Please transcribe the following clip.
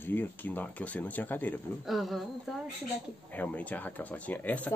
Vi aqui que você não tinha cadeira, viu? Aham, então esse daqui. Realmente a Raquel só tinha essa.